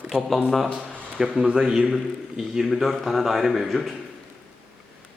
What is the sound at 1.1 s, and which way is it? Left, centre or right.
A man's voice, centre.